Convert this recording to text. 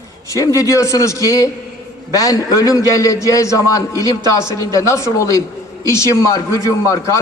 Şimdi diyorsunuz ki ben ölüm geleceği zaman ilim tahsilinde nasıl olayım? İşim var, gücüm var,